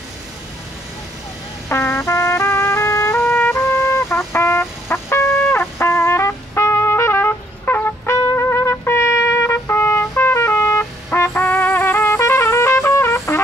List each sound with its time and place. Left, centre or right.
1.7 s music: left
8.4 s trumpet: left